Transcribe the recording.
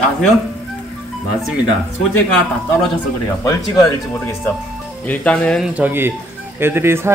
아세요? 맞습니다. 소재가 다 떨어져서 그래요. 뭘 찍어야 될지 모르겠어. 일단은 저기 애들이.